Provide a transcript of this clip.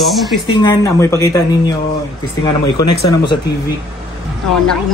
So, among testingan, amo ipakita ninyo, testingan mo, i-connect sa namo sa TV. Oh,